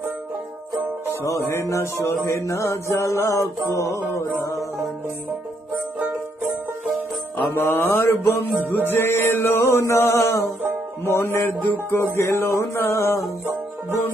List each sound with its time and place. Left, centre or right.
1.2 s mantra: left
7.5 s music: left